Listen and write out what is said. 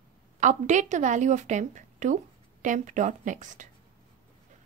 Update the value of temp to temp.next.